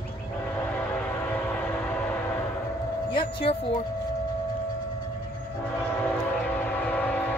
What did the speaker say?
Yep, tier 4.